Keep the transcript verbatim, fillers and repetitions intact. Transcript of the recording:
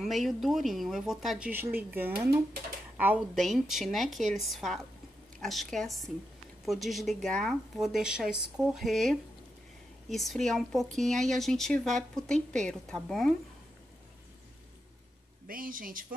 Meio durinho. Eu vou tá desligando al dente, né, que eles falam. Acho que é assim. Vou desligar, vou deixar escorrer, esfriar um pouquinho, aí a gente vai pro tempero, tá bom? Bem, gente,